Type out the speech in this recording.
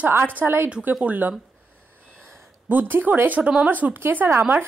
আটচালায় ঢুকে পড়লাম। বুদ্ধি করে ছোট মামার সুটকেস আর আমার